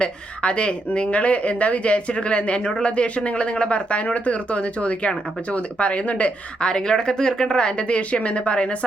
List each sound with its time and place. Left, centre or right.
0.0 s speech: left
6.6 s speech: centre